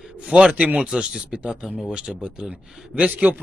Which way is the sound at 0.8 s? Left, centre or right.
Centre.